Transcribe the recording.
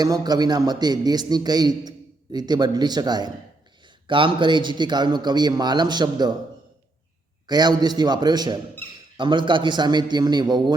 કવિના મતે દેશની કઈ રીતે બદલી શકાય? કામ કરે જીતે કાવ્યમાં કવિએ માલમ શબ્દ કયા ઉદ્દેશથી વાપર્યો છે? અમૃત કાકી સામે તેમની વહુઓ.